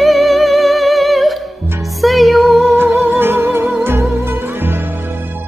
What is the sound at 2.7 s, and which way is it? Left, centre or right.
Music, right.